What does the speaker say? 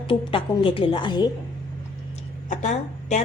तूप टाकून घेतलेलं आहे. आता त्यात.